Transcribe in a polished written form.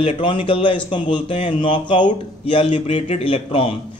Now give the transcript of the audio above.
Electron निकल रहा है इसको हम बोलते हैं नॉकआउट या लिबरेटेड इलेक्ट्रॉन।